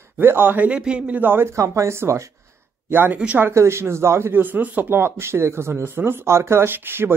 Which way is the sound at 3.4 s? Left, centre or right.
Right.